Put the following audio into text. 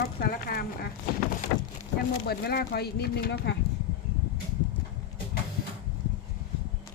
สารคามอ่ะ ยังมาเบิดเวลาขออีกนิดนึงแล้วค่ะ